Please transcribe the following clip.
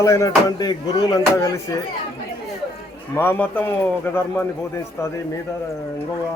అయినటువంటి గురువులంతా కలిసి మా మతం ఒక ధర్మాన్ని బోధిస్తుంది, మీ ఇంకో.